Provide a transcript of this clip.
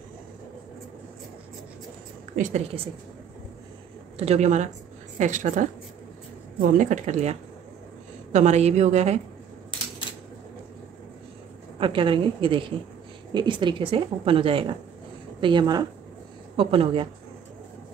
इस तरीके से। तो जो भी हमारा एक्स्ट्रा था वो हमने कट कर लिया। तो हमारा ये भी हो गया है। अब क्या करेंगे, ये देखिए ये इस तरीके से ओपन हो जाएगा। तो ये हमारा ओपन हो गया।